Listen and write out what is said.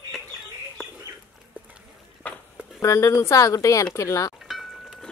2 நிமிஷம் ஆகட்டும், இறக்கிடலாம்.